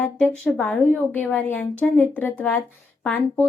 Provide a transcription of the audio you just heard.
अध्यक्ष बाळू योगेवार यांच्या नेतृत्वात पानपोई.